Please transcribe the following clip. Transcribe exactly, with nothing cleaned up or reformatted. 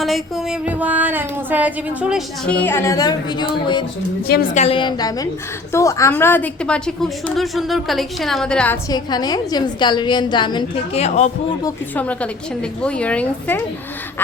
আলাইকুম এভরিওয়ান, আমি মুসারা জেবিন চলে এসেছি another video with Gems Gallery and Diamond. তো আমরা দেখতে পাচ্ছি খুব সুন্দর সুন্দর কালেকশন আমাদের আছে এখানে James gallery and diamond থেকে। অপূর্ব কিছু আমরা কালেকশন দেখবো ইয়াররিংসের।